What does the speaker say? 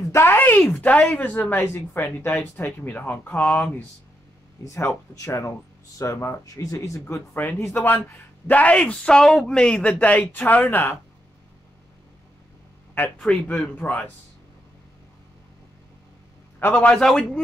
Dave! Dave is an amazing friend. Dave's taken me to Hong Kong. He's helped the channel so much. He's a good friend. He's the one. Dave sold me the Daytona at pre-boom price. Otherwise, I would